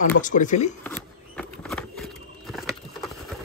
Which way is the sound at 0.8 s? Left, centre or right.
Centre.